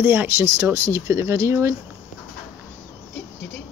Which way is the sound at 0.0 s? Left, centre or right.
Right.